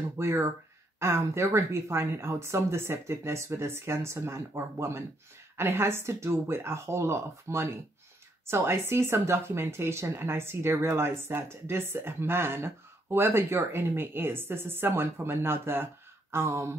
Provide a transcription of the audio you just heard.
Where they're going to be finding out some deceptiveness with this Cancer man or woman. And it has to do with a whole lot of money. So I see some documentation and I see they realize that this man, whoever your enemy is, this is someone from another